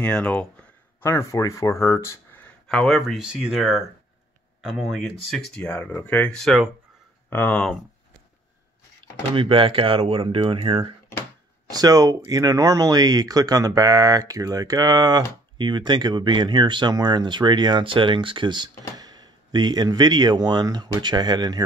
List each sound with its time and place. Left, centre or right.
0.0 s speech: centre
1.0 s speech: left
2.7 s speech: centre
5.9 s speech: centre
6.3 s speech: centre
7.2 s speech: left
9.3 s speech: right
11.7 s speech: right
15.5 s speech: right
16.9 s speech: right